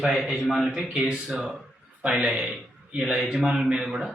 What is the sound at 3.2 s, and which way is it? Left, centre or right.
Speech, centre.